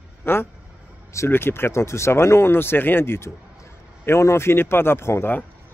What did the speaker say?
Hein? Celui qui prétend tout savoir. Nous, on ne sait rien du tout. Et on n'en finit pas d'apprendre. Hein?